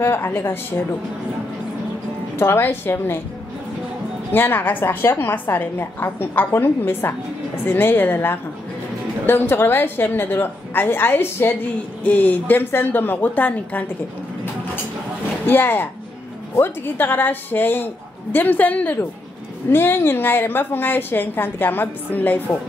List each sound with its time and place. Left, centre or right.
0.0 s a woman's voice: left
2.3 s a woman's voice: left
4.3 s a woman's voice: left
15.4 s a woman's voice: left